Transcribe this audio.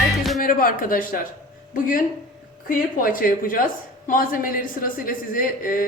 Herkese merhaba arkadaşlar. Bugün kıyır poğaça yapacağız. Malzemeleri sırasıyla size